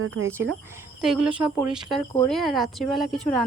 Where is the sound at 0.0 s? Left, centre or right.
Right.